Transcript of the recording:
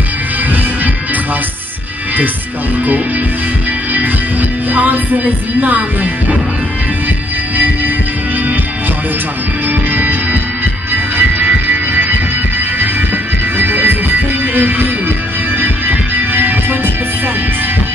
Trace d'escargot. The answer is none. Dans le temps. But there is a thing in you. 20%.